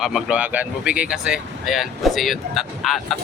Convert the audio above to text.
Magluwagan. Bubigay kasi. Ayan, kasi yun.